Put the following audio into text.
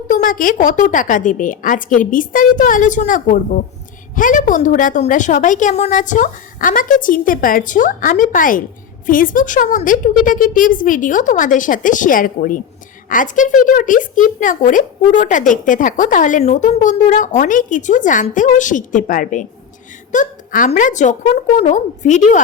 তোমাকে কত টাকা দেবে, আজকের বিস্তারিত আলোচনা করব। হ্যালো বন্ধুরা, তোমরা সবাই কেমন আছো? আমাকে চিনতে পারছো? আমি পায়েল। ফেসবুক সম্বন্ধে টুকিটাকি টিপস ভিডিও তোমাদের সাথে শেয়ার করি। আজকের ভিডিওটি স্কিপ না করে পুরোটা দেখতে থাকো, তাহলে নতুন বন্ধুরা অনেক কিছু জানতে ও শিখতে পারবে। তো আমরা যখন কোনো ভিডিও